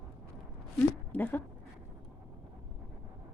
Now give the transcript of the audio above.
দেখো।